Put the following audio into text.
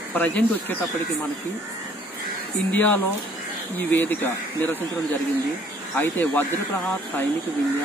Present వచ్చేటప్పటికి మనకి ఇండియాలో ఈ వేదిక నిర్వహించడం జరిగింది. అయితే వజ్రప్రహార్ సైనిక విన్యాసం.